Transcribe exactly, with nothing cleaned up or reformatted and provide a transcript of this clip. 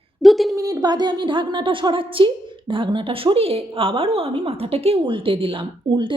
দু তিন মিনিট বাদে আমি ঢাকনাটা সরাচ্ছি। ঢাকনাটা সরিয়ে আবারও আমি মাথাটাকে উল্টে দিলাম। উল্টে।